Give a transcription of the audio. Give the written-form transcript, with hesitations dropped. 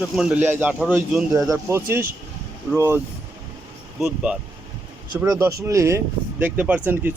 মণ্ডলী, আজ 18ই জুন 2025 রোজ বুধবার। সুপ্রিয় দর্শক মণ্ডলী, দেখতে পাচ্ছেন কিছু।